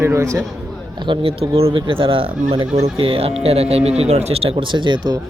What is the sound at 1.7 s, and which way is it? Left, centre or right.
Speech, right.